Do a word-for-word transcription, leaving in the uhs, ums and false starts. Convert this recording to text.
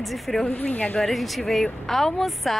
De Frozen, agora a gente veio almoçar.